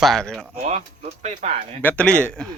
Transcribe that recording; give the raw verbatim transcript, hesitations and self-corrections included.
ฟ้าเลย อ๋อรถไฟฟ้าไหม แบตเตอรี่